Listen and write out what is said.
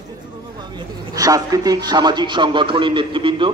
সাংস্কৃতিক সামাজিক সংগঠনের নেতৃবৃন্দ।